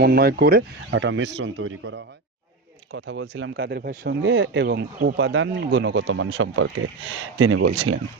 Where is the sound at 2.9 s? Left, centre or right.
Right.